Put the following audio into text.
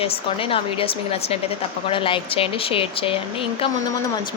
చేసుకోండి. నా వీడియోస్ మీకు నచ్చినట్లయితే తప్పకుండా లైక్ చేయండి, షేర్ చేయండి. ఇంకా ముందు ముందు మంచి.